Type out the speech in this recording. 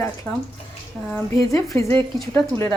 রাখলাম, ভেজে ফ্রিজে কিছুটা তুলে।